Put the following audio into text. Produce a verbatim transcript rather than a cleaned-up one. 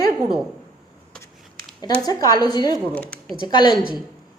গুঁড়ো, এটা হচ্ছে কালো জিরের গুঁড়ো, এই যে কালঞ্জি।